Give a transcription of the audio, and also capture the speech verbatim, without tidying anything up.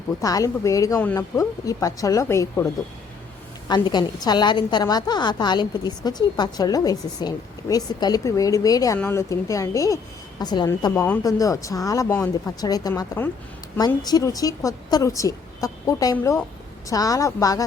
తాలింపు వేడిగా ఉన్నప్పుడు ఈ పచ్చళ్ళలో వేయకూడదు. అందుకని చల్లారిన తర్వాత ఆ తాలింపు తీసుకొచ్చి ఈ పచ్చళ్ళలో వేసేసేయండి. వేసి కలిపి వేడి వేడి అన్నంలో తింటే అండి అసలు ఎంత బాగుంటుందో, చాలా బాగుంది పచ్చడి అయితే మాత్రం. మంచి రుచి, కొత్త రుచి, తక్కువ టైంలో చాలా బాగా.